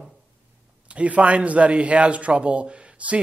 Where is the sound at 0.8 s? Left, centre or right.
Right.